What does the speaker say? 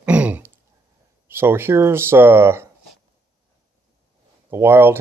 So here's the wild